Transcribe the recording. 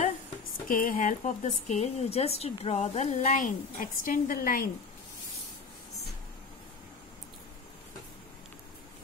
Scale, help of the scale, you just draw the line, extend the line.